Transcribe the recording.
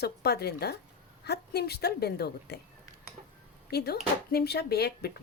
ಸೊಪ್ಪಾದ್ರಿಂದ 10 ನಿಮಿಷದಲ್ಲಿ ಬೆಂದೋಗುತ್ತೆ. ಇದು 10 ನಿಮಿಷ ಬೇಯಕ್ಕೆ ಬಿಟ್ಬಿಡಿ.